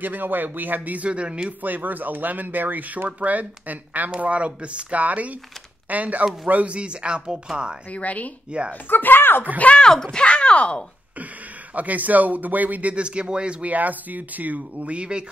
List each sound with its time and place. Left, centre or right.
0.0 s speech: right
1.6 s speech: right; by 7.7 s centre
7.9 s speech: left
8.5 s speech: right
8.8 s speech: left
9.8 s speech: centre
11.7 s speech: right
12.9 s speech: right